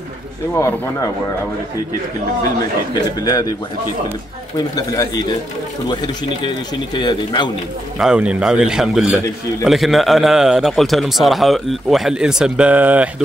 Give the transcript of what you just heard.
ايوا ربنا هو عاود كيتكلف بالماء، كيتكلف بالهذه، واحد كيتكلف. المهم حنا في العائلة كل واحد وشني كي هذه معاونين. معاونين معاونين الحمد لله. ولكن أنا قلت لهم صراحة، واحد الإنسان باحد.